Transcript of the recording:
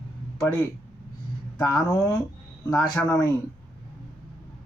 పడి తాను నాశనమై.